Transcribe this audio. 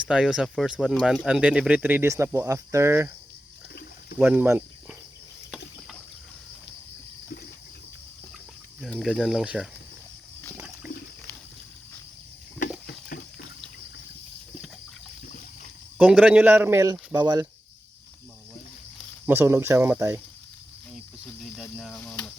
Tayo sa first 1 month and then every 3 days na po after 1 month. Yan, ganyan lang siya. Kung granular, Mel, bawal. Bawal. Masunog siya, mamatay. May posibilidad na mamatay.